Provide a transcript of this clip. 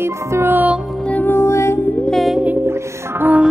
Keep throwing them away.